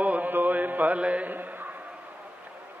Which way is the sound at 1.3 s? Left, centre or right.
Right.